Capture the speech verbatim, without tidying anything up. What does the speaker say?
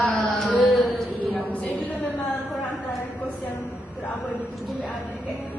Ya, maksudnya dulu memang korang antara kos yang terawal ditubuh yang ada dekat.